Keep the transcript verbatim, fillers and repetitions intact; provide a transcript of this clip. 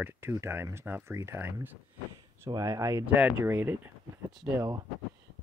Two times, not three times. So I, I exaggerated, but still.